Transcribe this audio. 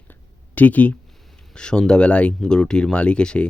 ঠিকই সন্ধ্যাবেলায় গরুটির মালিক এসে।